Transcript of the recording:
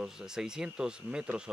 600 metros.